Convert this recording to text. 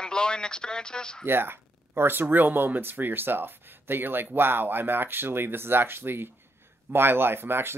Mind-blowing experiences? Yeah. Or surreal moments for yourself that you're like, wow, this is actually my life. I'm actually